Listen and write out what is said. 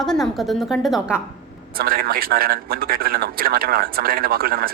നമുക്കതൊന്ന് കണ്ടു നോക്കാം. സംവിധായകൻ മഹേഷ് നാരായണൻ മുൻപ് കേട്ടതിൽ നിന്നും ചില മാറ്റങ്ങളാണ് സംവിധായകന്റെ വാക്കുകളിൽ നിന്ന്.